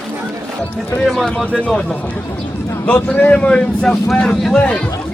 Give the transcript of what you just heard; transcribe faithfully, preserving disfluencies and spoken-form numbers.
Підтримуємо один одного. Дотримуємося ферплей.